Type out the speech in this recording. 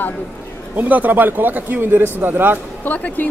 Vamos dar trabalho, coloca aqui o endereço da Draco. Coloca aqui o